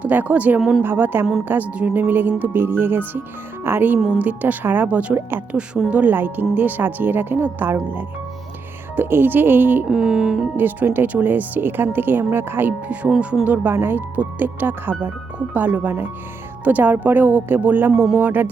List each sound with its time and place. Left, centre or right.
0.0 s speech: right
4.2 s speech: right
5.9 s speech: right
9.0 s speech: right
9.8 s speech: centre
10.6 s speech: right
12.9 s speech: right
13.7 s speech: right